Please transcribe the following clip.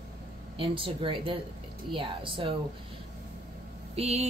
Integrate. Yeah, so be